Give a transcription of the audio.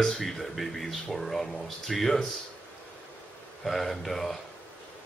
Breastfeed their babies for almost 3 years. And